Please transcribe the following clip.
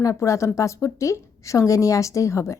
আপনার পুরাতন পাসপোর্টটি সঙ্গে নিয়ে আসতেই হবে।